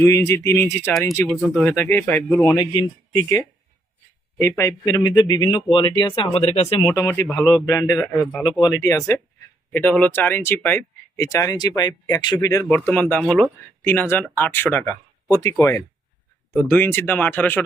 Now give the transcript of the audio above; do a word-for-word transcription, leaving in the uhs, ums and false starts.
দুই ইঞ্চি, তিন ইঞ্চি, চার ইঞ্চি পর্যন্ত হয়ে থাকে। এই পাইপগুলো অনেক দিন টিকে। এই পাইপের মধ্যে বিভিন্ন কোয়ালিটি আছে। আমাদের কাছে মোটামুটি ভালো ব্র্যান্ডের ভালো কোয়ালিটি আছে। এটা হলো চার ইঞ্চি পাইপ। এই চার ইঞ্চি পাইপ একশো ফিটের বর্তমান দাম হলো তিন হাজার আটশো টাকা প্রতি কয়েল। তো দুই ইঞ্চির দাম আঠারোশো।